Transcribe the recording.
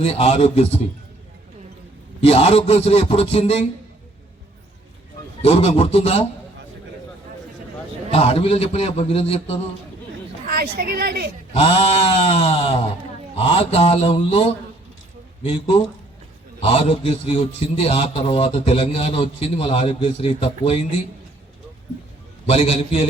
ఆరోగ్యశ్రీ. ఈ ఆరోగ్యశ్రీ ఎప్పుడు వచ్చింది? ఎవరికైనా గుర్తుందా? అడవిలో చెప్పలే అబ్బా, మీరెందుకు చెప్తారు? ఆ కాలంలో మీకు ఆరోగ్యశ్రీ వచ్చింది. ఆ తర్వాత తెలంగాణ వచ్చింది, మళ్ళీ ఆరోగ్యశ్రీ తక్కువైంది, మళ్ళీ కనిపించలేదు.